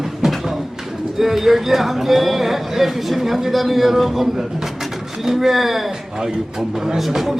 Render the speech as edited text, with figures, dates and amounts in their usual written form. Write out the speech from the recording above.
예, 여기에 함께 해주신 형제자매 여러분, 주님의 축복.